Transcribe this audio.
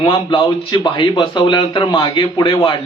किंवा ब्लाऊजची बाही बसवल्यानंतर मागे पुढे वाढ.